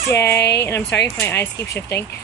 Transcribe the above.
Today, and I'm sorry if my eyes keep shifting.